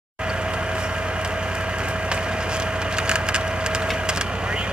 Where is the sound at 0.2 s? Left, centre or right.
Right.